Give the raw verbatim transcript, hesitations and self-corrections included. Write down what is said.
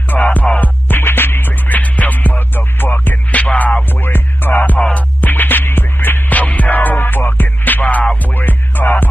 Uh oh. We deep in the motherfucking five way. Uh oh. We deep in the motherfucking five way. Uh.